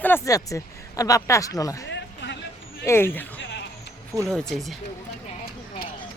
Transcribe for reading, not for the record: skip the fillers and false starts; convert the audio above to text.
নাচতে যাচ্ছে আর বাপটা আসলো না। এই দেখো ফুল হয়েছে, এই যে।